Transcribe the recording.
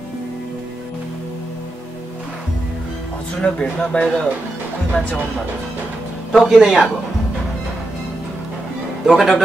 हजुरलाई भेट्न बाहिर कोही मान्छे आउनु भएको छ। तँ किन यहाँ आएको? ढोका।